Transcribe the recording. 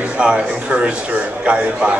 Encouraged or guided by.